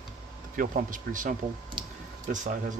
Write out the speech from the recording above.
The fuel pump is pretty simple. This side has a